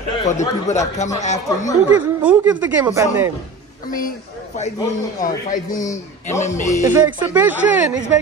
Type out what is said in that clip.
For the people that coming after you. Who gives the game a bad name? I mean, fighting MMA. It's an exhibition. He's making.